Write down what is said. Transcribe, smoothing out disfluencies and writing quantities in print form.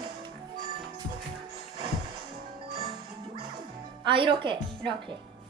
아, 이렇게 이렇게.